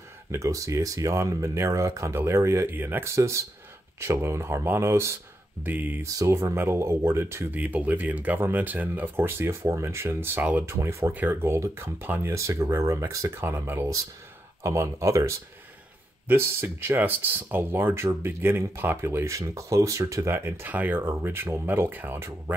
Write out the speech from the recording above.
Negociación Minera Candelaria y Annexos, Chalon Hermanos, the silver medal awarded to the Bolivian government, and of course the aforementioned solid 24-karat gold Compañía Cigarrera Mexicana medals, among others. This suggests a larger beginning population closer to that entire original medal count.